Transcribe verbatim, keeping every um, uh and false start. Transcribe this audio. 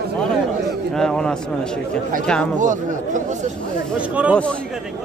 Ha, onasi mana shu ekan. Kami bor. Bos.